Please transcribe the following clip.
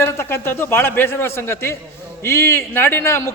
ಇರತಕ್ಕಂಥದ್ದು ಬಹಳ ಬೇಸರವಾದ ಸಂಗತಿ. ಈ ನಾಡಿನ.